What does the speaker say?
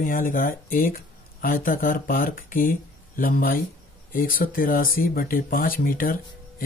यहाँ लिखा है एक आयताकार पार्क की लंबाई 183/5 मीटर।